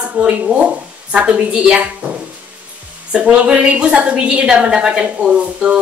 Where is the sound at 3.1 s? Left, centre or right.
Centre.